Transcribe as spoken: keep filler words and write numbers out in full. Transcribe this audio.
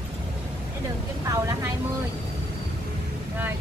Cái đường kính bầu là hai mươi. Rồi.